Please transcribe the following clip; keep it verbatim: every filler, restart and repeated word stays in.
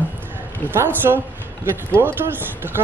And also get waters. The